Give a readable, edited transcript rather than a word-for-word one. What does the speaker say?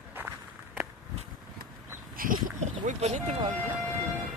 Uy, ponete.